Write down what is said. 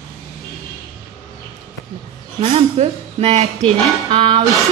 അങ്ങനെ നമുക്ക് മാറ്റിന് ആവശ്യം.